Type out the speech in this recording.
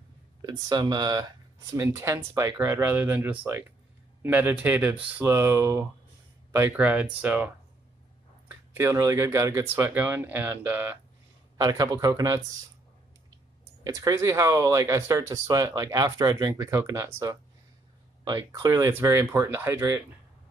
Did some intense bike ride rather than just like meditative, slow bike ride. So feeling really good, got a good sweat going, and had a couple coconuts. It's crazy how like I start to sweat like after I drink the coconut. So like clearly it's very important to hydrate.